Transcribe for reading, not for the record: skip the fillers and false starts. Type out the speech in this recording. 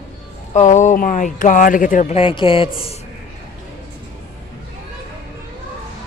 Oh my God, look at their blankets.